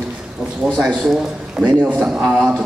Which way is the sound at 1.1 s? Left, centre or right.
Centre.